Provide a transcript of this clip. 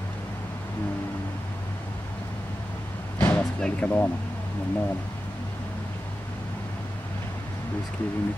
Alla ska vara likadana, normala. Vi skriver mycket.